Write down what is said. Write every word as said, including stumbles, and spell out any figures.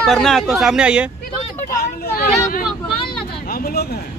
पढ़ना है तो सामने आइए। हम लोग हैं।